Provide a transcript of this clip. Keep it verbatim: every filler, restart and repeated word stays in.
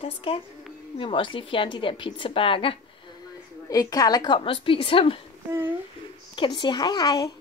Der skal. Vi må også lige fjerne de der pizzabakker. Ikke Carla kommer og spiser dem. Mm. Kan du sige hej hej?